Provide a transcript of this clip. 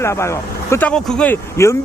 나봐요. 그렇다고 그거.